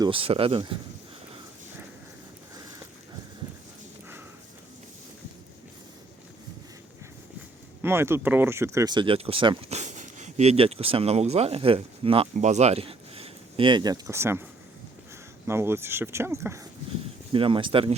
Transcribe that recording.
Зсередини. Ну і тут праворуч відкрився дядько Сем. Є дядько Сем на вокзалі, на базарі. Є дядько Сем на вулиці Шевченка біля майстерні.